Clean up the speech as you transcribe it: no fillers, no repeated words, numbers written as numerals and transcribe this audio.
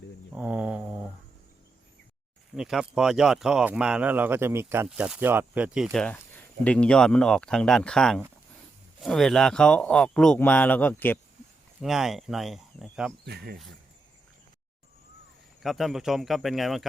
อ๋อ นี่ครับพอยอดเขาออกมาแล้วเราก็จะมีการจัดยอดเพื่อที่จะดึงยอดมันออกทางด้านข้าง เวลาเขาออกลูกมาเราก็เก็บ ง่ายหน่อยนะครับ ครับท่านผู้ชมครับเป็นไงบ้างครับ